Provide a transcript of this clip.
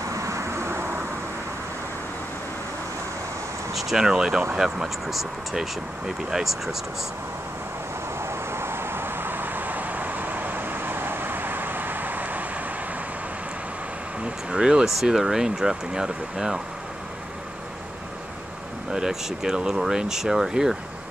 Which generally don't have much precipitation, maybe ice crystals. You can really see the rain dropping out of it now. Might actually get a little rain shower here.